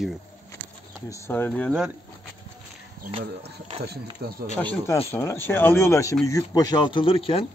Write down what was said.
Gibi. Salyeler Onlar taşındıktan sonra şey alıyorlar şimdi yük boşaltılırken.